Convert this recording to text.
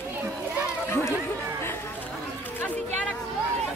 Kasih jarak.